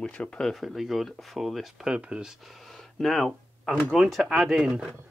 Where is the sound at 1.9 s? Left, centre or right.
Centre.